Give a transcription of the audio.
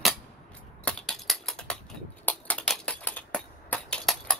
(no speech)